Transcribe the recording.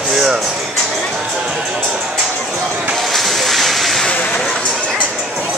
Yeah.